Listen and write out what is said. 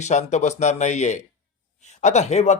शांत बसणार नाहीये. आता हे वाक्य.